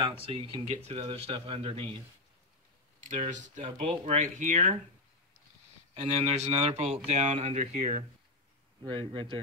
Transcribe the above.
Out so you can get to the other stuff underneath. There's a bolt right here, and then there's another bolt down under here, right there.